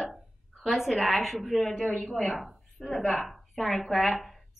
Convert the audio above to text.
合起来是不是就一共有4个向日葵？